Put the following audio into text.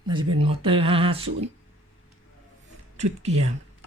น่าจะเป็นมอเตอร์ 550 ชุดเกียร์